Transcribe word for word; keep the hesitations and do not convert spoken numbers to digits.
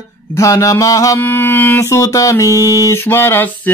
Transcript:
धनमहं सुतमीश्वरस्य।